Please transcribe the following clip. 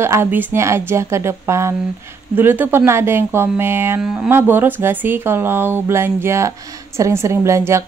Habisnya aja ke depan. Dulu tuh pernah ada yang komen, "Ma, boros gak sih kalau belanja, sering-sering belanja?